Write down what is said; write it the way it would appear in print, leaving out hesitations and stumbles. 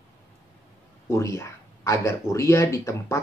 Uria, agar Uria